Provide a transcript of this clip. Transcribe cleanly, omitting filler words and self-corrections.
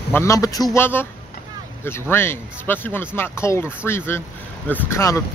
My number two weather is rain, especially when it's not cold and freezing and it's kind of